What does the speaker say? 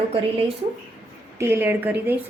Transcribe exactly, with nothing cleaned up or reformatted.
કરી લઈશું, તેલ એડ કરી દઈશું.